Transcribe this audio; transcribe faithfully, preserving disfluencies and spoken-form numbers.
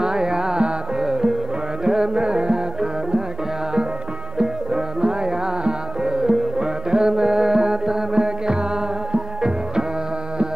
ሰማያት ወደ መጠመቂያ፣ ሰማያት ወደ መጠመቂያ።